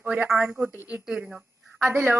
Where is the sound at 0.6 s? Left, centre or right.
Right.